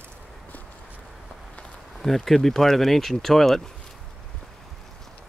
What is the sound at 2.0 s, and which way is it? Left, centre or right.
Speech, centre.